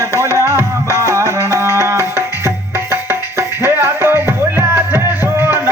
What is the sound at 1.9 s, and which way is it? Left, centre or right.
Music, right.